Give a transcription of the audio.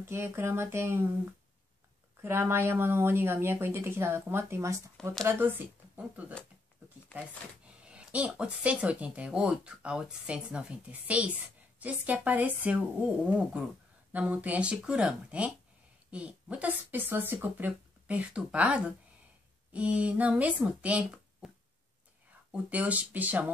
Porque Kurama Yama no Oni ga 都に出てきたので困っていました。Vou traduzir, tá bom? Tudo o que está escrito. Em 888 a 896, diz que apareceu o ogro na montanha de Kurama, né? E muitas pessoas ficam perturbadas e, no mesmo tempo, o deus Bishamon.